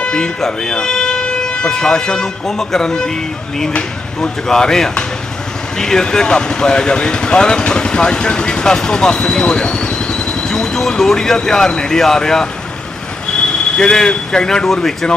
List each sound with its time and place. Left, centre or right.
0.4 s toot: centre
1.7 s speech: centre
4.2 s speech: centre